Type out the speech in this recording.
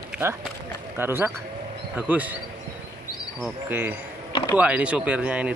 Hah? Gak rusak? Bagus. Oke. Wah, ini sopirnya ini.